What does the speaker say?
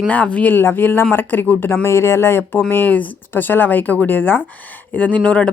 அவியல்னால் மரக்கறி கூட்டு நம்ம ஏரியாவில் எப்போவுமே ஸ்பெஷலாக வைக்கக்கூடியது தான். இது வந்து இன்னொரு.